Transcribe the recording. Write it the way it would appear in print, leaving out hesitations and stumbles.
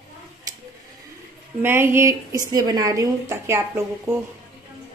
मैं ये इसलिए बना रही हूँ ताकि आप लोगों को।